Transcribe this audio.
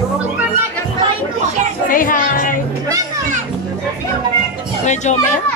Say hi. Kuya Jomel?